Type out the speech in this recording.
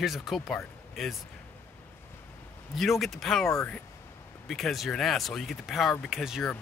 Here's the cool part is you don't get the power because you're an asshole. You get the power because you're a